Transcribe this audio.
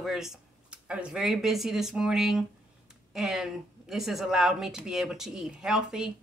I was very busy this morning, and this has allowed me to be able to eat healthy.